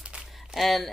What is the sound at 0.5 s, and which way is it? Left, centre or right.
Speech, centre.